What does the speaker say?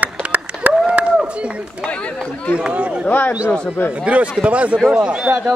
Давай, Андрюша, бей. Андрюшка, давай забивай.